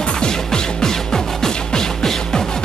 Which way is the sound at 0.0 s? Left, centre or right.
Left.